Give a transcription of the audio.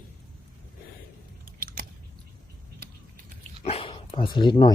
ปลาสลิดน้อย